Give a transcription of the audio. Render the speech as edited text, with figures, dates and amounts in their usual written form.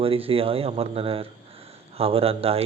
வரிசையாய் அமர்ந்தனர். அவர் அந்த.